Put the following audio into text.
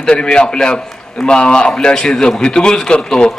तरी मी आपल्याशी हितगुज करतो.